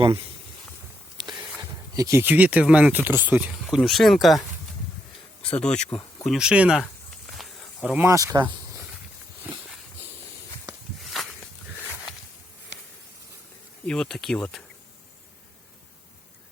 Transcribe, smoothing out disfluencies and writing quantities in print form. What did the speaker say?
Вам, які квіти в мене тут ростуть. Конюшинка в садочку, конюшина, ромашка. І от такі от.